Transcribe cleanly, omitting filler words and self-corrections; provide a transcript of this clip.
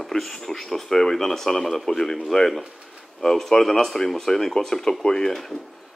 Prisustvu, što ste evo i danas sa nama da podijelimo zajedno. U stvari da nastavimo sa jednim konceptom koji je